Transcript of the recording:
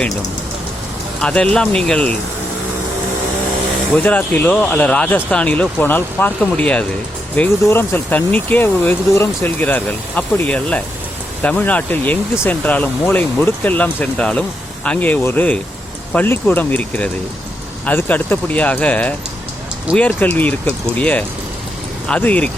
வேண்டும். அதெல்லாம் நீங்கள் குஜராத்திலோ அல்ல ராஜஸ்தானிலோ போனால் பார்க்க முடியாது. வெகு தூரம் தண்ணிக்கே வெகு தூரம் செல்கிறார்கள். அப்படி அல்ல, தமிழ்நாட்டில் எங்கு சென்றாலும் மூலை முடுக்கெல்லாம் சென்றாலும் அங்கே ஒரு பள்ளிக்கூடம் இருக்கிறது. அதுக்கு அடுத்தபடியாக உயர்கல்வி இருக்கக்கூடிய அது.